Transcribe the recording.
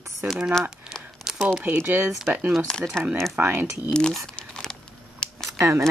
So they're not full pages, but most of the time they're fine to use. And